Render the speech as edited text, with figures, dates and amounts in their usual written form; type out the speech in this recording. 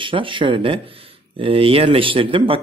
Şöyle yerleştirdim. Bakın.